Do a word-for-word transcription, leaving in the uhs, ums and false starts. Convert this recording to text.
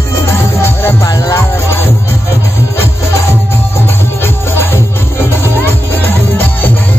अरे पाळला.